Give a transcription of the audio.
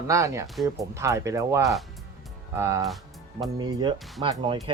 หน้าเนี่ยคือผมถ่ายไปแล้วว่า มันมีเยอะมากน้อยแค่